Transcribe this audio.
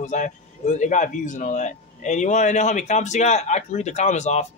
It got views and all that. And you want to know how many comments it got? I can read the comments off.